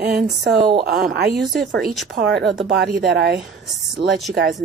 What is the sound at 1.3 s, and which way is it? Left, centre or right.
Speech, centre.